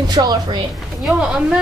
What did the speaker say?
Controller for you. Yo, I'm.